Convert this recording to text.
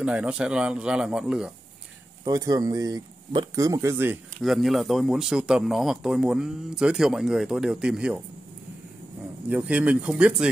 Này nó sẽ ra là ngọn lửa. Tôi thường thì bất cứ một cái gì gần như là tôi muốn sưu tầm nó hoặc tôi muốn giới thiệu mọi người, tôi đều tìm hiểu. Nhiều khi mình không biết gì.